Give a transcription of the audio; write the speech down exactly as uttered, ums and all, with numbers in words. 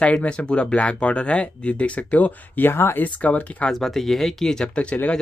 Side में इसमें पूरा ब्लैक बॉर्डर है, ये देख सकते हो। यहाँ इस कवर की खास बात यह है कि ये जब तक चलेगा।